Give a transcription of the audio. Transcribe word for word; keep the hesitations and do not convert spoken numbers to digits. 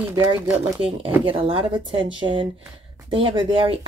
Very good looking and get a lot of attention. They have a very